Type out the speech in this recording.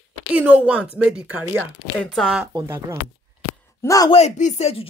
He no want make the career enter underground. Now wey e be say Juju.